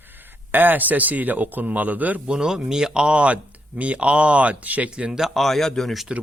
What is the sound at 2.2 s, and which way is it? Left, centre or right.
Speech, right.